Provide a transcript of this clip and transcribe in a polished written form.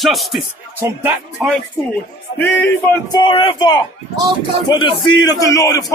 Justice from that time forward, even forever. For the zeal of the Lord of